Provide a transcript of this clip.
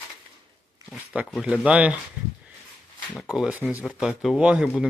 Ось так виглядає. На колеса не звертайте уваги, будемо.